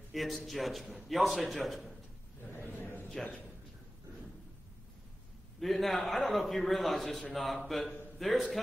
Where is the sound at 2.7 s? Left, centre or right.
Left.